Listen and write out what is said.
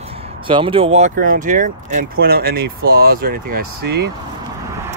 So I'm gonna do a walk around here and point out any flaws or anything I see.